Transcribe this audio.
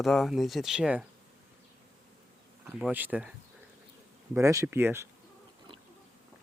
Вода не тече. Бачите. Береш і п'єш.